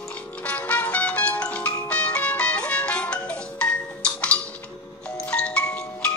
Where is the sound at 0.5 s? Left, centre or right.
Centre.